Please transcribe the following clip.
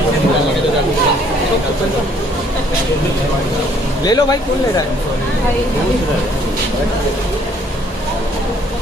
ले लो भाई, कौन ले रहा है?